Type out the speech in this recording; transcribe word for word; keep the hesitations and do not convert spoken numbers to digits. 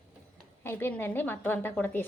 అయిపోయిందండి మొత్తం అంతా కూడా తీసి.